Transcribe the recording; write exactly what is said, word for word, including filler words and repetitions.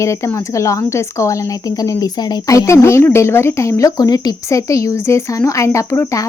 అయితే మంచిగా లాంగ్ చేసుకోవాలని అయితే ఇంకా నేను డిసైడ్ అయిపోయాను. అయితే నేను డెలివరీ టైంలో కొన్ని టిప్స్ అయితే యూజ్ చేశాను. అండ్ అప్పుడు.